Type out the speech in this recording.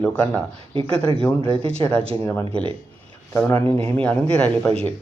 लोकांना एकत्र घेऊन रयतेचे राज्य निर्माण केले. तरुणांनी नेहमी आनंदी राहिले पाहिजे.